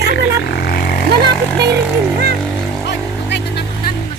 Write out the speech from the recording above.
Malapit na rin yun ha. Oy, okay, ito na.